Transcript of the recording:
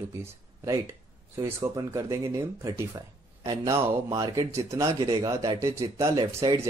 Rupees, right. सो इसको अपन कर देंगे name 35। And now market जितना गिरेगा, that is जितना लेफ्ट साइड।